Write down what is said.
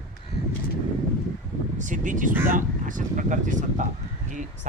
सिद्धीची सुद्धा अशाच प्रकारची सत्ता ही.